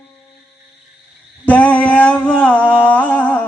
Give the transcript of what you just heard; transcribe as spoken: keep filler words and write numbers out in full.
ദയവാ.